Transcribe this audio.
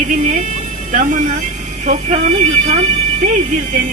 Evini, damını, toprağını yutan dev bir deniz.